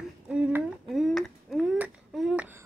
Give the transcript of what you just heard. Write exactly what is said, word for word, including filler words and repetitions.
Mm-hmm, mm-hmm, mm-hmm.